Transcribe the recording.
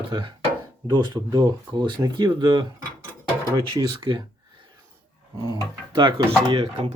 Доступ до колосників, до прочистки. Також є комплект.